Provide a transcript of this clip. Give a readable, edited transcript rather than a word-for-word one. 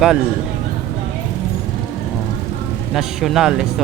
National.